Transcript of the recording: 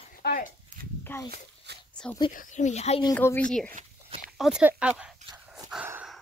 Alright, guys. So we are gonna be hiding over here. I'll tell.